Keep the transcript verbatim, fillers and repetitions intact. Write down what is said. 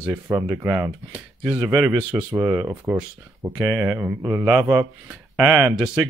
From the ground. This is a very viscous, uh, of course, okay, um, lava, and the